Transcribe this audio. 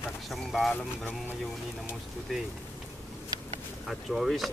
તક્ષમ બાલમ બ્રહ્મયોની નમોસ્તુતે. આ 24.